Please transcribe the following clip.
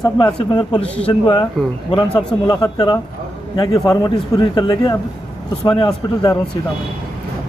साथ मैं आसिफ नगर police station को आया, बुरहान साहब से मुलाकात करा, यहाँ की फॉर्मेलिटीज़ पूरी कर लेके अब उस्मानिया हॉस्पिटल जा रहा हूँ सीधा मैं।